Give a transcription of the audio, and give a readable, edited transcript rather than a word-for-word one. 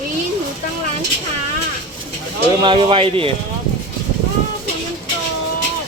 หนูตั้งร้านค้า เออมาไวๆดิ อ้าวฝนมันตก